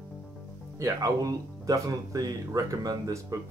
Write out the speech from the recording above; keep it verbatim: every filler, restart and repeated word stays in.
Yeah, I will definitely recommend this book.